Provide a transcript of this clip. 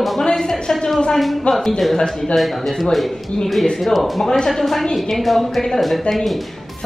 まこない社長さんはインタビューさせていただいたので、すごい言いにくいですけど、まこない社長さんに喧嘩をふっかけたら絶対に。